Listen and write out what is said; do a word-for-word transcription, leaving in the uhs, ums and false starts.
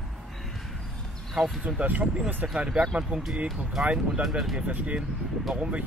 Kauft es unter shop Bindestrich der kleine Bergmann Punkt de, guckt rein und dann werdet ihr verstehen, warum wir